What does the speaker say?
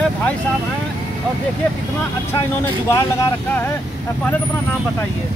भाई साहब हैं और देखिए कितना अच्छा इन्होंने जुगाड़ लगा रखा है। पहले तो अपना नाम बताइए।